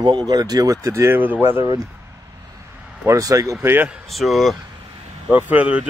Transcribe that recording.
What we've got to deal with today with the weather and what it's like up here. So without further ado,